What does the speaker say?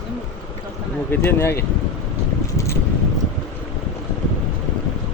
মুখে দিয়ে নে আগে।